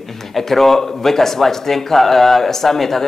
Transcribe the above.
Ekero Vipers bachite nka Summit.